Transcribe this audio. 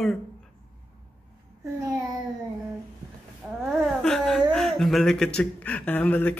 Malakachik.